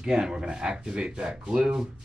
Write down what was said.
Again, we're going to activate that glue.